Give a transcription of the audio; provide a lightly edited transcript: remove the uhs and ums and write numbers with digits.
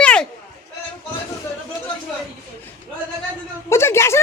আয়। বলছে গ্যাসের।